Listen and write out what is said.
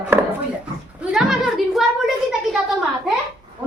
রোজা মাসের দিন ফুয়ার বলে কি তাকি জাতর মাত, হ্যাঁ?